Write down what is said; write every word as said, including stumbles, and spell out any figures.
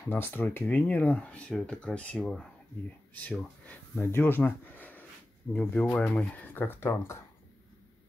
Настройки винира. Все это красиво и все надежно. Неубиваемый как танк.